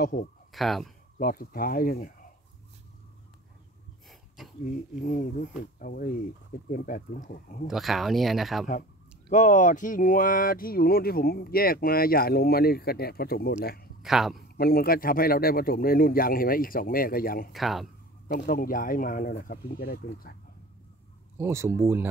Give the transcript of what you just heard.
96 ครับ หลอดสุดท้ายเนี่ย อีนี่รู้สึกเอาไอ้ SM 806 ตัวขาวเนี่ยนะครับ ครับ ก็ที่งัวที่อยู่นู่นที่ผมแยกมาหย่านมมานี่ก็เนี่ยผสมหมดแล้ว ครับ มันก็ทำให้เราได้ผสมด้วยนู่นยังเห็นไหมอีกสองแม่ก็ยัง ครับ ต้องย้ายมาแล้วนะครับถึงจะได้เป็นสัตว์ โอ้สมบูรณ์นะ